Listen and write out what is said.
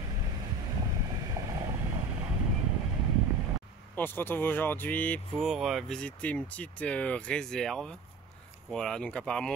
On se retrouve aujourd'hui pour visiter une petite réserve. Voilà, donc apparemment.